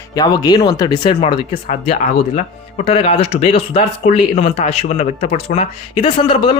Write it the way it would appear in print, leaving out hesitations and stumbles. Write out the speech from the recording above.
ಯಾವಾಗ ಏನು ಅಂತ ಡಿಸೈಡ್ ಮಾಡೋದಕ್ಕೆ ಸಾಧ್ಯ ಆಗೋದಿಲ್ಲ. ಒಟ್ಟಾರೆ ಆದಷ್ಟು ಬೇಗ ಸುಧಾರಿಸ್ಕೊಳ್ಳಿ ಎನ್ನುವಂಥ ಆಶಯವನ್ನು ವ್ಯಕ್ತಪಡಿಸೋಣ. ಇದೇ ಸಂದರ್ಭದಲ್ಲಿ.